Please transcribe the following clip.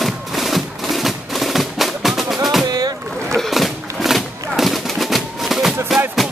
We gaan weer. Eerste 5.